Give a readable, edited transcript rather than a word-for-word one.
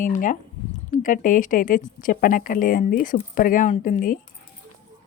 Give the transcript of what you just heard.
మెయిన్గా. ఇంకా టేస్ట్ అయితే చెప్పనక్కర్లేదండి, సూపర్గా ఉంటుంది.